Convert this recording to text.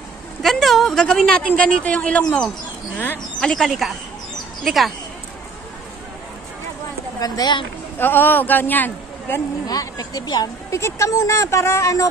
Ganda oh. Gagawin natin ganito yung ilong mo. Ha? Halika, halika. Halika. Maganda yan. Oo, ganyan. Ganyan. Nga, effective yan. Pikit ka muna para ano.